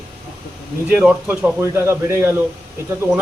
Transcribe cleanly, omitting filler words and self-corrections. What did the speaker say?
নিজের অর্থ 6 কোটি টাকা বেড়ে গেল, এটা তো।